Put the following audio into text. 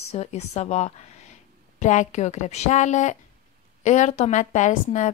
Į savo prekių krepšelį ir tuomet pereisime.